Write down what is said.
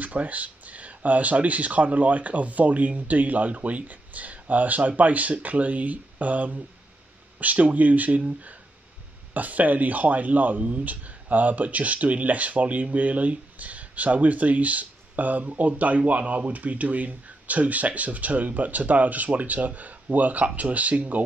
Press. So this is kind of like a volume deload week. So basically, still using a fairly high load, but just doing less volume really. So with these, on day one I would be doing 2 sets of 2, but today I just wanted to work up to a single.